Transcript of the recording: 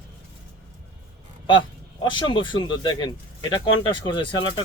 বাহ, অসম্ভব সুন্দর। দেখেন এটা কন্ট্রাস্ট করছে, সেলারটা।